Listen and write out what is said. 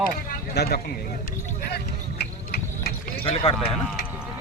दात दाखवून घ्या. इकडले काढताय ना?